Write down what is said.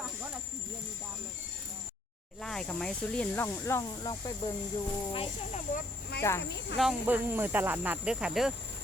ก็ละสีอันนี้ดำ ลายกับไหมสุรินทร์ลองไปเบิ่งอยู่ ไหมชนบทไหม จ้ะ ก็มี ลองเบิ่งมือตลาดนัดเด้อค่ะเด้อ